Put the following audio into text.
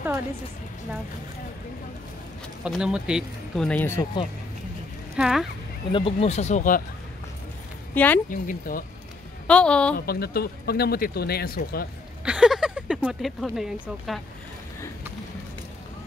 So, this is love. Pag namuti, tunay yung suka. Ha? Ilabog mo sa suka, Yan? yung ginto. Oo. Oh, pag namuti, tunay ang suka. Namuti ito na yung suka.